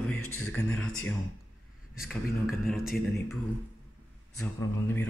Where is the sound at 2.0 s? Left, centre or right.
Centre.